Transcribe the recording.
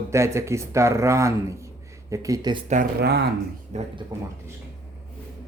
Молодець, який старанний. Який ти старанний. Давай тобі допоможу трішки.